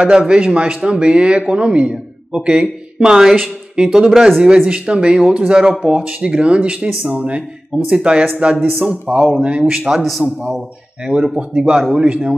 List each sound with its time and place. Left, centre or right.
0.0 s a man's voice: centre
4.6 s speech: centre
9.8 s a man's voice: centre
11.3 s a man's voice: centre